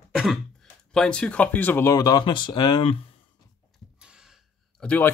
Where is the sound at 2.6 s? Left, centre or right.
Left.